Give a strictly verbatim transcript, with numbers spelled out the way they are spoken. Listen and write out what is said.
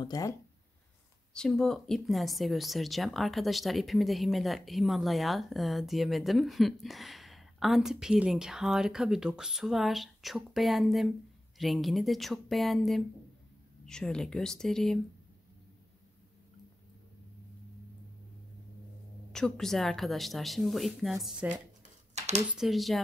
Model. Şimdi bu iple size göstereceğim. Arkadaşlar ipimi de Himalaya e, diyemedim. Anti peeling harika bir dokusu var. Çok beğendim. Rengini de çok beğendim. Şöyle göstereyim. Çok güzel arkadaşlar. Şimdi bu iple size göstereceğim.